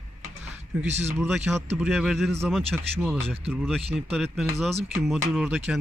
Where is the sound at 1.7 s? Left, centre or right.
Centre.